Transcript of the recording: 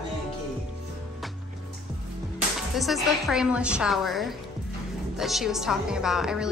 This is the frameless shower that she was talking about. I really